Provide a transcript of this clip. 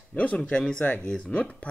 Nelson Chamisa has not.